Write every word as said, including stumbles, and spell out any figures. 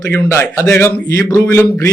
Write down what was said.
നടത്തുകയുണ്ടായി. അദ്ദേഹം ഹീബ്രുവിലും.